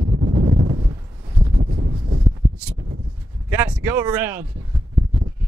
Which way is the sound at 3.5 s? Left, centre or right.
Centre.